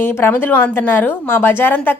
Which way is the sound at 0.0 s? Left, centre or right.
Left.